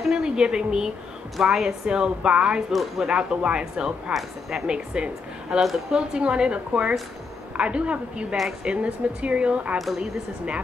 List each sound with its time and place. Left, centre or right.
0.0 s a woman's voice: centre
1.3 s a woman's voice: centre
1.9 s speech: centre
2.7 s a woman's voice: centre
3.1 s speech: centre
4.1 s a woman's voice: centre
4.7 s speech: right
5.6 s a woman's voice: centre
5.9 s speech: centre